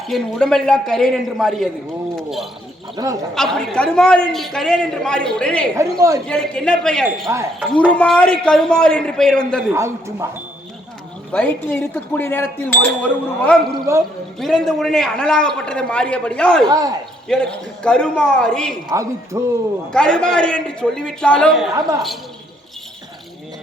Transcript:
என் உடம்பெல்லாம் கரேன் என்று மாறியது. ஓ, அதனால் தான். அப்படி கருமாறு என்று கரேன் என்று மாறிய உடனே கருமாரி. எனக்கு என்ன பெயர்? உருமாறி கருமாரி என்று பெயர் வந்தது. ஆகட்டுமா. வயிற்றில் இருக்கக்கூடிய நேரத்தில் ஒரு ஒரு உருவம் உருவம் பிறந்த உடனே அனலாகப்பட்டது மாறியபடியால் எனக்கு கருமாரி ஆகட்டும். கருமாரி என்று சொல்லிவிட்டாலும் ஆமா.